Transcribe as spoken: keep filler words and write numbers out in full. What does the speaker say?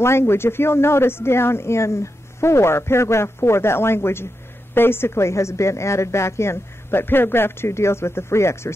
Language, if you'll notice down in four, paragraph four, that language basically has been added back in, but paragraph two deals with the free exercise.